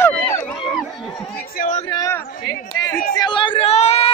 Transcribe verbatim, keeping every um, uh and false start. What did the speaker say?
ಸಿಕ್ಸೆ ಹೋಗ್ರ, ಸಿಕ್ಸೆ ಹೋಗ್ರ.